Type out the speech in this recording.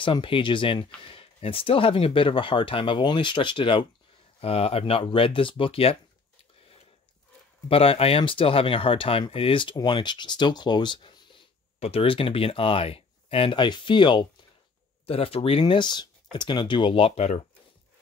Some pages in and still having a bit of a hard time. I've only stretched it out. I've not read this book yet, but I am still having a hard time. It is 1 inch still closed, but there is going to be an eye. And I feel that after reading this, it's going to do a lot better.